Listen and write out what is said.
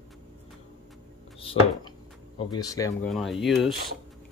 So obviously I'm gonna use